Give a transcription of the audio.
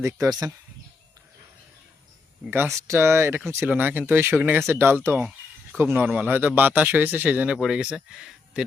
দেখতে পাচ্ছেন গাছটা এরকম ছিল না, কিন্তু ওই সজনে গাছের ডাল তো খুব নর্মাল, হয়তো বাতাস হয়েছে সেই জন্য পড়ে গেছে। তো।